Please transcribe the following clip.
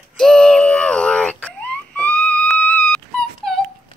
Teamwork.